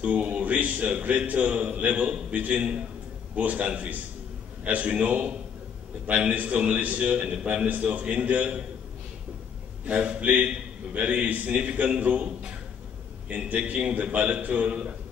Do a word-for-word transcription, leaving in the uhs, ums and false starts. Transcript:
To reach a greater level between both countries. As we know, the Prime Minister of Malaysia and the Prime Minister of India have played a very significant role in taking the bilateral.